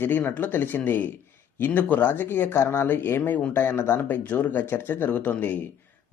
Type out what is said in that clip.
జరిగినట్లు తెలిసింది. ఇందుకు రాజకీయ కారణాలు ఏమై ఉంటాయన్న దానిపై జోరుగా చర్చ జరుగుతోంది.